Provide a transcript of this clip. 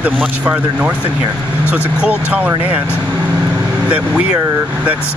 Them much farther north than here. So it's a cold tolerant ant that's